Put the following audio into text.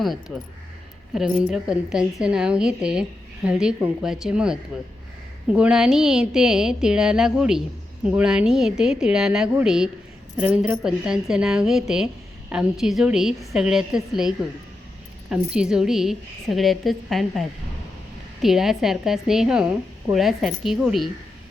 महत्त्व. रवींद्र पंतांचं नाव घेते, हळदी कुंकवाचे महत्त्व. गुणानी येते तिळाला गोडी, गुणानी येते तिळाला गोडी, रवींद्र पंतांचं नाव घेते, आमची जोडी सगळ्यातच लई गोडी, आमची जोडी सगळ्यातच फार भारी. तिळासारखा स्नेह, गुळासारखी गोडी.